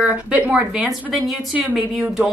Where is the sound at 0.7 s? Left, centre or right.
Centre.